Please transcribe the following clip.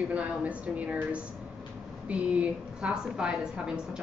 Juvenile misdemeanors be classified as having such a